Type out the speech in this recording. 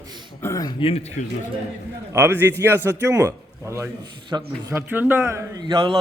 Yeni tıkıyoruz nasıl? Abi zeytinyağı satıyor mu? Vallahi satmıyor. Satıyorsun da yağla.